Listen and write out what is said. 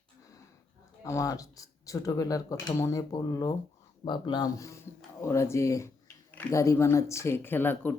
আমার ছোটোবেলার কথা মনে পড়লো, ভাবলাম ওরা যে গাড়ি বানাচ্ছে, খেলা।